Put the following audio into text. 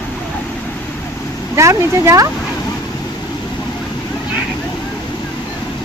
যাও নিচে যাও।